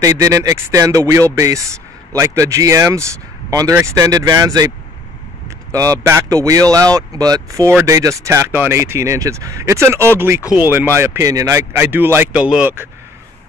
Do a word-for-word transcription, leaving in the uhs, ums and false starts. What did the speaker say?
They didn't extend the wheelbase like the G Ms on their extended vans. They uh, backed the wheel out, but Ford, they just tacked on eighteen inches. It's an ugly cool in my opinion. I, I do like the look.